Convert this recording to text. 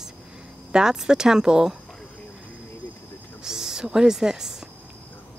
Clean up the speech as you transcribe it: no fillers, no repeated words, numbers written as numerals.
That's the temple. So what is this?